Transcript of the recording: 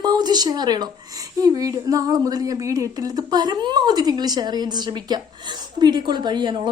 പരമാവധി ഷെയർ ചെയ്യണം ഈ വീഡിയോ. നാളെ മുതൽ ഞാൻ വീഡിയോ ഇട്ടില്ല, ഇത് പരമാവധി നിങ്ങൾ ഷെയർ ചെയ്യാൻ ശ്രമിക്കുക. വീഡിയോ കോൾ വഴി ഞാൻ.